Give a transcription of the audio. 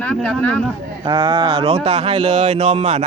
หลวงตาให้เลยนมอ่ะ